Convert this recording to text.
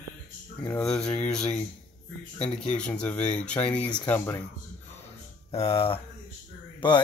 You know, those are usually indications of a Chinese company. But